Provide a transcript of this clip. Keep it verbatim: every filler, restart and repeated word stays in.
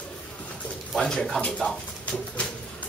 完全看不到。